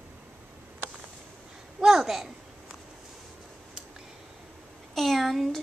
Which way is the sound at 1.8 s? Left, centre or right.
Centre.